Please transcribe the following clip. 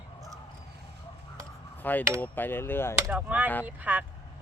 ค่อยดูไปเรื่อยๆ ดอกไม้ นะครับ มีผัก